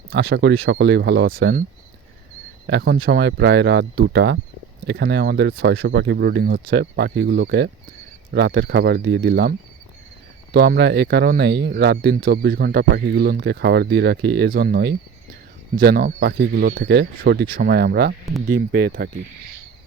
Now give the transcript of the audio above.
আশা করি সকলেই ভালো আছেন। এখন সময় প্রায় রাত 2টা। এখানে আমাদের 600 পাখি ব্রুডিং হচ্ছে। পাখিগুলোকে রাতের খাবার দিয়ে দিলাম। তো আমরা এ কারণেই রাত দিন 24 ঘন্টা পাখিগুলোকে খাবার দিয়ে রাখি, এজন্যই যেন পাখিগুলো থেকে সঠিক সময় আমরা ডিম পেয়ে থাকি।